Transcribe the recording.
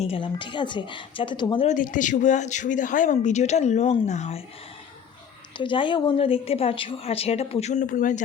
গেলাম, ঠিক আছে, যাতে তোমাদেরও দেখতে সুবিধা হয় এবং ভিডিওটা লং না হয়। তো যাই হোক বন্ধুরা, দেখতে পাচ্ছ, আর ছেলেটা প্রচণ্ড পরিমাণে।